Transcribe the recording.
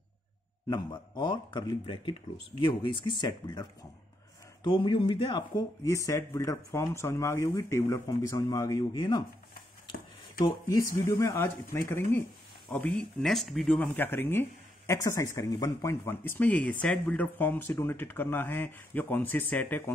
number और curly bracket close. ये हो गई इसकी set builder form. तो मुझे उम्मीद है आपको ये set builder form समझ में आ गई होगी, टेबुलर फॉर्म भी समझ में आ गई होगी, है ना। तो इस वीडियो में आज इतना ही करेंगे। अभी नेक्स्ट वीडियो में हम क्या करेंगे, एक्सरसाइज करेंगे 1.1। इसमें यही है, set builder form से डोनेटेड करना है या कौन से सेट है, कौन।